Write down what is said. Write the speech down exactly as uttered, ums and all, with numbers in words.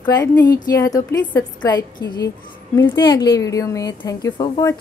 Subscribe नहीं किया है तो प्लीज़ सब्सक्राइब कीजिए। मिलते हैं अगले वीडियो में। Thank you for watching.